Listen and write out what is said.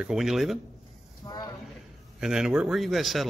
When you leaving? Tomorrow. And then where are you guys settling?